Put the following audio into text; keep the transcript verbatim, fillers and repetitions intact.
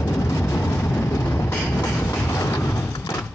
(no speech)